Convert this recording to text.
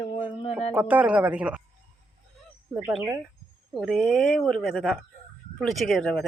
கொத்தவரங்காய் விதைக்கணும். இந்த பாருங்கள், ஒரே ஒரு விதை தான், புளிச்சிக்கீரை விதை.